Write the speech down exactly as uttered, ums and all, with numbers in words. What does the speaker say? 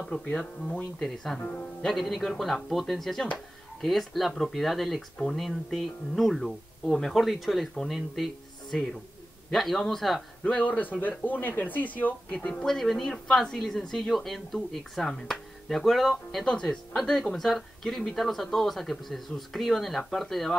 Propiedad muy interesante, ya que tiene que ver con la potenciación, que es la propiedad del exponente nulo, o mejor dicho, el exponente cero. ¿Ya? Y vamos a luego resolver un ejercicio que te puede venir fácil y sencillo en tu examen. ¿De acuerdo? Entonces, antes de comenzar, quiero invitarlos a todos a que pues, se suscriban en la parte de abajo.